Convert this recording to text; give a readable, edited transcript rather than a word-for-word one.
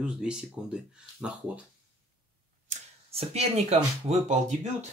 Плюс 2 секунды на ход. Соперникам выпал дебют.